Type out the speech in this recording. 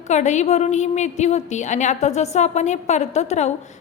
कढई भरून ही मेथी होती आणि आता जसं आपण हे परतत राहू.